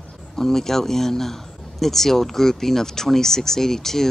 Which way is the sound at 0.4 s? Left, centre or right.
Centre.